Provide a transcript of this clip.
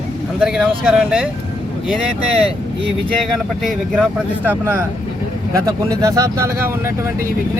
అందరికీ నమస్కారం అండి. ఏదైతే ఈ విజయ గణపతి విగ్రహ ప్రతిష్టాపన గత కొన్ని దశాబ్దాలుగా ఉన్నటువంటి ఈ విఘ్నేశ్వర